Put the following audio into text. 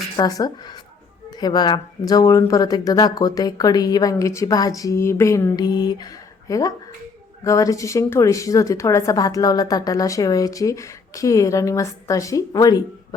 असं. हे बघा, जवळून परत एकदा दाखवते. कढी, वांग्याची भाजी, भेंडी, हे का गवारीची शेंग थोडीशीच होती. थोडासा भात लावला ताटाला, शेवयाची खीर आणि मस्त अशी वडी.